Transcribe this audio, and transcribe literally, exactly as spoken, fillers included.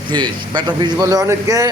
Fish, বেটা fish বলে অনেকে।